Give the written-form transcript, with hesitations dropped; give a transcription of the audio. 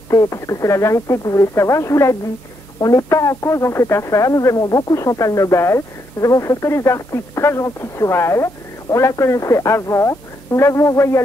Puisque c'est la vérité que vous voulez savoir, je vous l'ai dit. On n'est pas en cause dans cette affaire. Nous aimons beaucoup Chantal Nobel. Nous avons fait que des articles très gentils sur elle. On la connaissait avant. Nous l'avons envoyée à